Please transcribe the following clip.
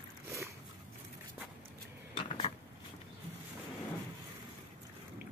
(no speech)